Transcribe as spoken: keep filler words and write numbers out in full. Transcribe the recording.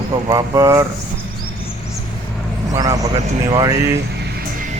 ભાભર, માણા ભગતની વાડી.